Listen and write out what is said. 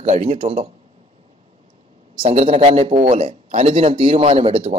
കഴിഞ്ഞിട്ടുണ്ടോ? സങ്കീർത്തനക്കാരനെ പോലെ അനുദിനം തീരുമാനമെടുത്തുകൊണ്ട്.